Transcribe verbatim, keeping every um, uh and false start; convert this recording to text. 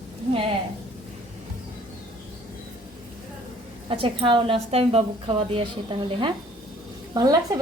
হ্যাঁ, আচ্ছা খাও নাস্তা, আমি বাবু খাওয়া দিয়ে আসি তাহলে। হ্যাঁ, ভালো লাগছে।